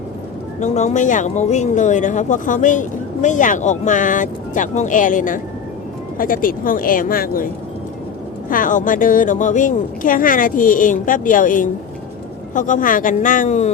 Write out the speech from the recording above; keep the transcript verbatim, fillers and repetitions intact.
น้องๆไม่อยากออกมาวิ่งเลยนะคะ เพราะเขาไม่ไม่อยากออกมาจากห้องแอร์เลยนะ เขาจะติดห้องแอร์มากเลย พาออกมาเดินออกมาวิ่งแค่ห้านาทีเองแป๊บเดียวเอง เขาก็พากันนั่ง